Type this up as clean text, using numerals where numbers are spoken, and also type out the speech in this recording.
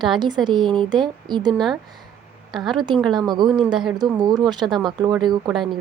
ರಾಗಿ ಸರಿ ಏನಿದೆ ಇದನ್ನು 6 ತಿಂಗಳ ಮಗುವಿನಿಂದ ಹಿಡಿದು 3 ವರ್ಷದ ಮಕ್ಕಳುವರೆಗೂ ಕೂಡ.